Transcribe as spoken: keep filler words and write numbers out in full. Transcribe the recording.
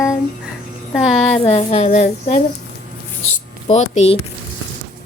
Tararan, tararan. Shh, Poti.